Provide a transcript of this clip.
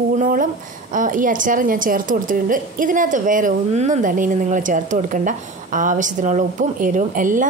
സ്പൂണോളം ഈ അച്ചാർ ഞാൻ ചേർത്ത് കൊടുത്തിട്ടുണ്ട്. ഇതിനകത്ത് വേറെ ഒന്നും തന്നെ ഇനി നിങ്ങൾ ചേർത്ത് കൊടുക്കണ്ട. ആവശ്യത്തിനുള്ള ഉപ്പും എരിവും എല്ലാം.